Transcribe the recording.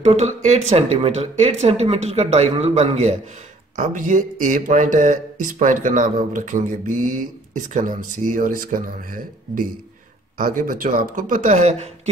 Total 8 centimetre, 8 centimetre का diagonal बन गया है। अब ये ए पॉइंट है, इस पॉइंट का नाम आप रखेंगे बी, इसका नाम सी और इसका नाम है डी। आगे बच्चों आपको पता है कि।